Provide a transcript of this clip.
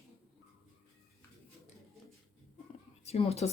Yumurta.